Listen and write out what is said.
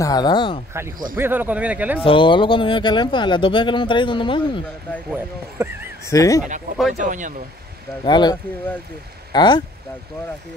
Nada. Jali, pues solo cuando viene aquí a Lempa. Solo cuando viene aquí a Lempa. Las dos veces que lo hemos traído nomás. Sí. Mira, ¿cómo está bañando? Dale. ¿Ah?